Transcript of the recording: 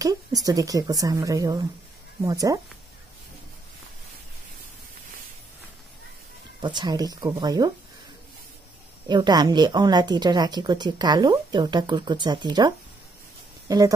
के यस्तो देखिएको छ हाम्रो यो मोजा पछाडिको भयो। एउटा हामीले औंलातिर राखेको थियो कालो, एउटा कुर्कुच्चातिर। यसलाई।